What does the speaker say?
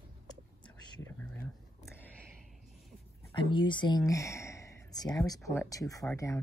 Oh, shoot, Maru. I'm using, see, I always pull it too far down.